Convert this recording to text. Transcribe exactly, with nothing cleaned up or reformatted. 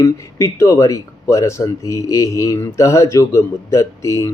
પિત્તો વરી પરસંથી એહિમ તહ જોગ મુદ્દતી.